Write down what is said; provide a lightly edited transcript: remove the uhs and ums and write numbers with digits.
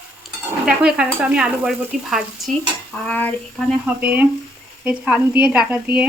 দেখো এখানে তো আমি আলু বরবটি ভাজছি, আর এখানে হবে এই আলু দিয়ে ডাঁটা দিয়ে।